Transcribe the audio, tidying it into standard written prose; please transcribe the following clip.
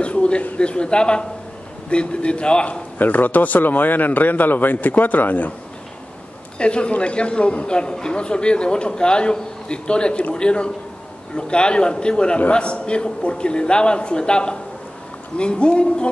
Su etapa de trabajo. El rotoso lo movían en rienda a los 24 años. Eso es un ejemplo, claro, que no se olviden de otros caballos, de historias que murieron. Los caballos antiguos eran más viejos porque le daban su etapa. Ningún